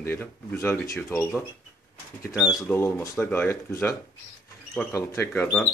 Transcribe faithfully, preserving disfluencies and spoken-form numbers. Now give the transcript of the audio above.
Diyelim. Güzel bir çift oldu. İki tanesi dolu olması da gayet güzel. Bakalım tekrardan.